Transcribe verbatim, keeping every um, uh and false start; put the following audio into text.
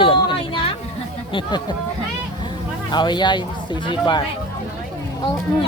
ดือน เอาให้ยายสี่สิบบาท โอ้